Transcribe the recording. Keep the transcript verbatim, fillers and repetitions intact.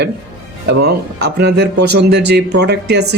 এবং আপনাদের পছন্দের যে প্রোডাক্টটি আছে।